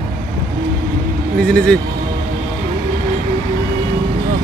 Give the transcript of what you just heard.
Niji niji.